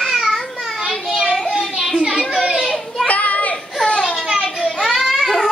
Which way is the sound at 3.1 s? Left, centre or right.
Left.